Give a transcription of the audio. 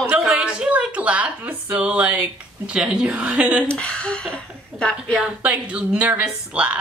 The way she like laughed was so like genuine. That, yeah. Like nervous laugh.